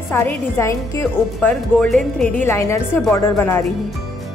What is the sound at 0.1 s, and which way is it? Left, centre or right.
A woman's voice, centre.